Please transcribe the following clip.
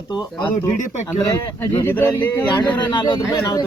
ಅದು DDP. ಅಂದ್ರೆ ಇದರಲ್ಲಿ 240 ರೂಪಾಯಿ ನಾವು.